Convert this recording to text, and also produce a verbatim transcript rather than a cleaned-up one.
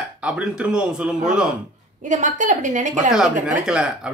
அப்படின்னு திரும்பவும் சொல்லும் பொழுதும் இதை மக்கள் அப்படி நினைக்கல, மக்கள் அப்படி நினைக்கல.